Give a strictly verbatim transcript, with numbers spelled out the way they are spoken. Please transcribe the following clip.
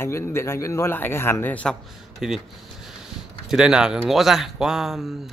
Anh Nguyễn điện cho anh Nguyễn nói lại cái hàn đấy xong. Thì thì đây là ngõ ra có.